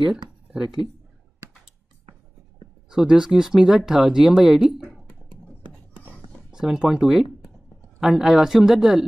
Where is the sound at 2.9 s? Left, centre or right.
Centre.